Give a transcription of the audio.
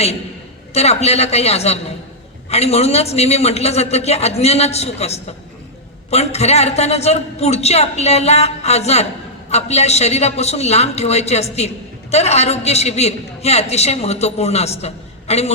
नाही तर आपल्याला काही आजार नाही. आणि म्हणूनच नेहमी म्हटलं जातं की अज्ञानात सुख असतं. पण खऱ्या अर्थानं जर पुढचे आपल्याला आजार आपल्या शरीरापासून लांब ठेवायचे असतील तर आरोग्य शिबिर हे अतिशय महत्त्वपूर्ण असतं. आणि